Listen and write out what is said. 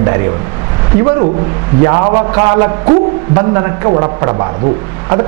ಭಂಡಾರಿಯವರು. ಇವರು ಯಾವ ಕಾಲಕ್ಕೂ ಬಂಧನಕ್ಕೆ ಒಳಪಡಬಾರದು. ಅದಕ್ಕೆ.